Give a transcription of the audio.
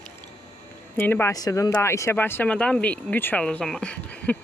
Yeni başladın. Daha işe başlamadan bir güç al o zaman.